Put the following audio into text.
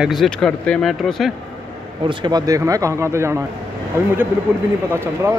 Exit करते हैं metro से और उसके बाद देखना है कहाँ कहाँ तक जाना है। अभी मुझे बिल्कुल भी नहीं पता चल रहा।